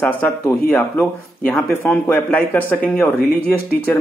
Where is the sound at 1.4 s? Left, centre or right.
Left.